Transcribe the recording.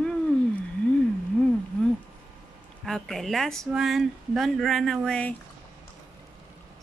Okay, last one. Don't run away.